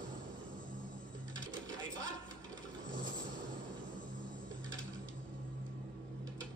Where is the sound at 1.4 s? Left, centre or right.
Right.